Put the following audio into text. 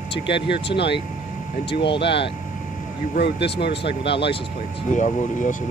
To get here tonight and do all that, you rode this motorcycle without license plates? Yeah, I rode it yesterday.